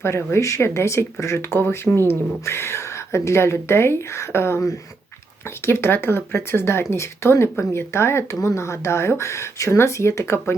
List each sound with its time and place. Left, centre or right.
0.0 s speech: left
5.6 s speech: left